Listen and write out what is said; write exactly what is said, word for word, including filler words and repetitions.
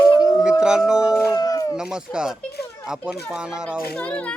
मित्रांनो नमस्कार, आपण पाहणार आहोत.